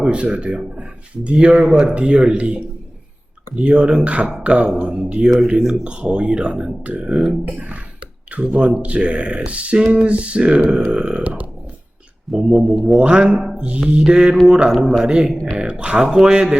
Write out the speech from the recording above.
있어야 돼요. Near과 nearly. Near은 가까운, nearly는 거의라는 뜻. 두 번째, since 뭐뭐뭐뭐한 이래로라는 말이 과거에.